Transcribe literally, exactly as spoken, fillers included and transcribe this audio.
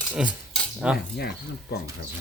เอา ยากยากมันกล่องครับ